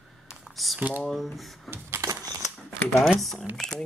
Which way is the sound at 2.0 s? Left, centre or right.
Right.